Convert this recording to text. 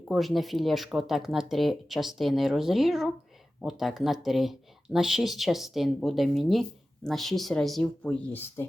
Кожне філешко так на три частини розріжу, отак на три, на шість частин буде мені на шість разів поїсти.